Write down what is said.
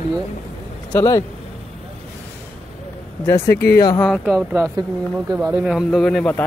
लिए चले। जैसे कि यहाँ का ट्रैफिक नियमों के बारे में हम लोगों ने बताया।